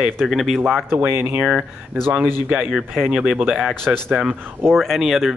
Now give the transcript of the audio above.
They're going to be locked away in here, and as long as you've got your PIN, you'll be able to access them or any other